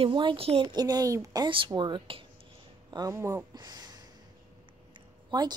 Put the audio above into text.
Then why can't NAS work? Well, why